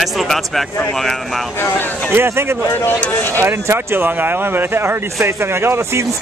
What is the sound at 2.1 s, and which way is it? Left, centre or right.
Speech, right.